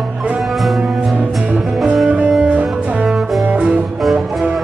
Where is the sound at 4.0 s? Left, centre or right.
Centre.